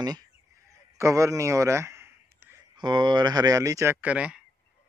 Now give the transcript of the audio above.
नहीं, कवर नहीं हो रहा है। और हरियाली चेक करें।